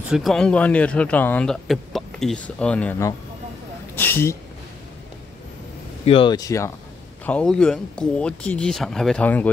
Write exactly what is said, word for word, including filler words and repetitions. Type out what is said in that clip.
是公馆列车长的一百一十二年了，七一二七啊，桃园国际机场，台北桃园国。